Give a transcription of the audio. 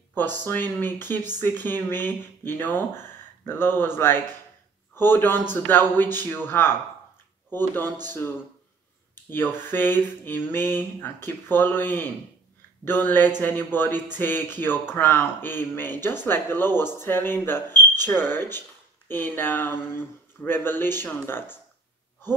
Pursuing me, keep seeking me. You know, the Lord was like, hold on to that which you have. Hold on to your faith in me and keep following. Don't let anybody take your crown. Amen. Just like the Lord was telling the church in Revelation that